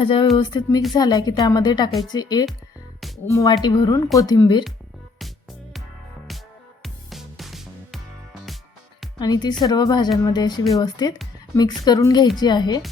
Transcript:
भाज्या व्यवस्थित मिक्स झाल्या की त्यामध्ये टाकायची एक वाटी भरून कोथिंबीर आणि ती सर्व भाज्यांमध्ये अशी व्यवस्थित मिक्स करून घ्यायची आहे.